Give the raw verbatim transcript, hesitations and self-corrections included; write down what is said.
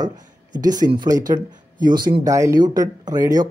It is inflated using diluted radio.